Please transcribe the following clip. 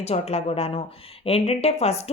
చోట్ల కూడాను. ఏంటంటే ఫస్ట్.